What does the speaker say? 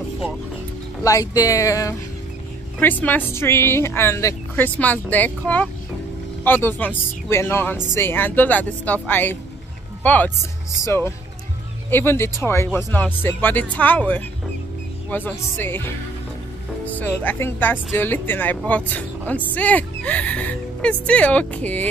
For like the Christmas tree and the Christmas decor, all those ones were not on sale, and those are the stuff I bought. So even the toy was not on sale, but the towel was on sale. So I think that's the only thing I bought on sale. It's still okay.